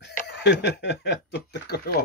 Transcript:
Тут такое.